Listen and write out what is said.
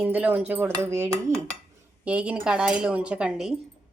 ఇందులో ఉంచకూడదు, వేడి ఏగిన కడాయిలో ఉంచకండి.